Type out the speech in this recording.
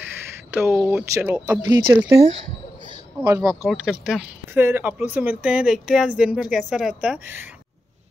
तो चलो अभी चलते हैं और वर्कआउट करते हैं, फिर आप लोग से मिलते हैं, देखते हैं आज दिन भर कैसा रहता है।